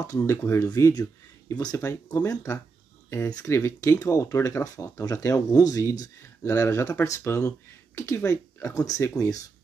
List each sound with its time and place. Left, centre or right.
0.0 s speech: left
0.7 s speech: left
1.5 s speech: left
2.2 s speech: left
3.4 s speech: left
4.0 s speech: left